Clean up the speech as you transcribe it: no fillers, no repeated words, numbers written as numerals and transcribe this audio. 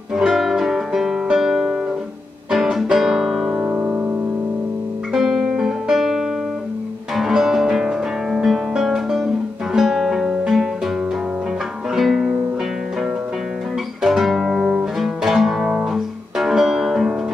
(no speech)